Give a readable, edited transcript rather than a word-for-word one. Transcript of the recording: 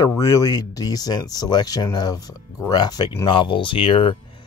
A really decent selection of graphic novels here.